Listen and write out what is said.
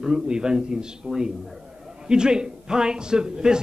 Brutally venting spleen. You drink pints of fizzy.